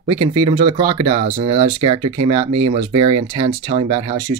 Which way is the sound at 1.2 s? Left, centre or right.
Right.